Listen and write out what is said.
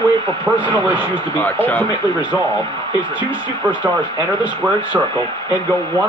Way for personal issues to be ultimately resolved is two superstars enter the squared circle and go one.